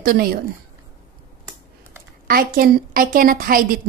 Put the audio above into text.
Ito na yun. I cannot hide it.